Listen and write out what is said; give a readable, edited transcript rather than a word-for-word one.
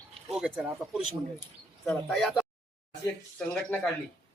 Okay, चला आता पुरुष मंडळी, चला ताई आता. अशी एक संघटना काढली.